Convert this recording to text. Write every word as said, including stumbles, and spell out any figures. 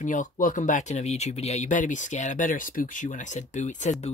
Welcome back to another YouTube video. You better be scared. I better have spooked you when I said boo. It says boo.